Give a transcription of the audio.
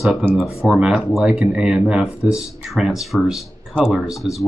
Up in the format, like an AMF, this transfers colors as well.